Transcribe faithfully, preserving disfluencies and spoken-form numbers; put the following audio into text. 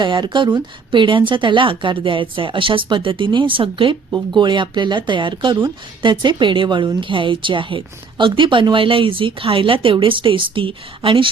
तयार करून पेढ्यांचा त्याला आकार द्यायचा आहे. अशाच पद्धतीने सगळे गोळे आपल्याला तयार करून त्याचे पेढे वळून घ्यायचे आहेत. अगदी बनवायला इझी, खायला तेवढेच टेस्टी आणि.